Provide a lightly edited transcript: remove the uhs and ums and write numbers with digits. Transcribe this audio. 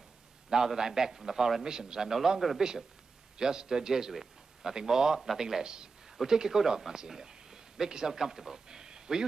Now that I'm back from the foreign missions, I'm no longer a bishop, just a Jesuit. Nothing more, nothing less. Well, take your coat off, Monsignor. Make yourself comfortable. Were you